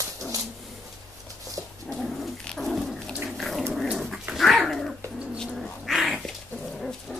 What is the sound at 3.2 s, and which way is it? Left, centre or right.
Dog, centre.